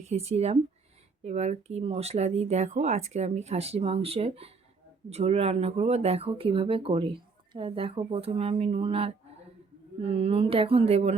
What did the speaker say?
রেখেছিলাম। এবার কি মশলা দিই দেখো, আজকে আমি খাসির মাংসের ঝোল রান্না করব, দেখো কিভাবে করি। দেখো প্রথমে আমি নুনটা এখন দেবো না।